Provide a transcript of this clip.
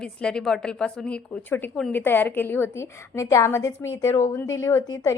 बिसलरी बॉटलपासून ही छोटी कुंडी तयार केली होती आणि त्यामध्येच मी इथे रोवून दिली होती. तरी.